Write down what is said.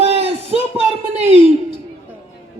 Super minute.